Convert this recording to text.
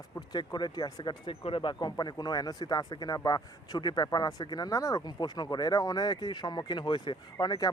Passport check করে, TRC card check করে, বা কোম্পানি কোনো এনওসিতে আছে কিনা বা ছুটি পেপার আছে কিনা, নানা রকম প্রশ্ন করে। এরা অনেকেই সম্মুখীন হয়েছে, অনেকে।